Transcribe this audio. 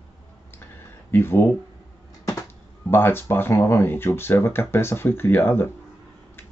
E vou barra de espaço novamente. Observa que a peça foi criada.